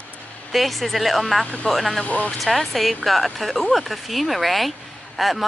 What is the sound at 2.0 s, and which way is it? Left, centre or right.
Speech, left.